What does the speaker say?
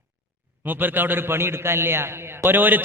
മൂപ്പർക്ക് അവിടെ ഒരു പണിയെടുക്കാനില്ല. ഓരോരുത്തർ.